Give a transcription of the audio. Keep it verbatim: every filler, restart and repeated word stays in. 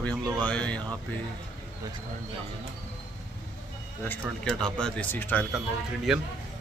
अभी हम लोग आए हैं यहाँ पे रेस्टोरेंट है ना, रेस्टोरेंट क्या ढाबा है, देसी स्टाइल का, नॉर्थ इंडियन।